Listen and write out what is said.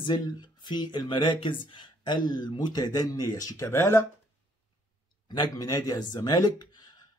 في المراكز المتدنية. شيكابالا نجم نادي الزمالك.